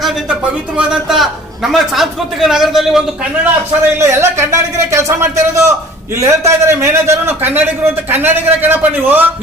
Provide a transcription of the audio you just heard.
ಪವಿತ್ರವಾದಂತ ನಮ್ಮ ಸಾಂಸ್ಕೃತಿಕ ನಗರದಲ್ಲಿ ಒಂದು ಕನ್ನಡ ಅಕ್ಷರ ಇಲ್ಲ. ಎಲ್ಲ ಕನ್ನಡಿಗರೇ ಕೆಲಸ ಮಾಡ್ತಾ ಇರೋದು. ಇಲ್ಲಿ ಹೇಳ್ತಾ ಇದಾರೆ ಮ್ಯಾನೇಜರ್ ನಾವು ಕನ್ನಡಿಗರು ಅಂತ. ಕನ್ನಡಿಗರೇ ಕಣಪ್ಪ ನೀವು.